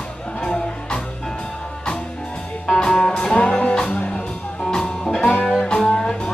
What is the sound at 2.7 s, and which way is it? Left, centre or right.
Music, centre.